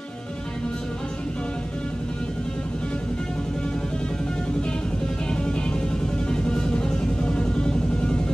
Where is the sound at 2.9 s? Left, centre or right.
Left.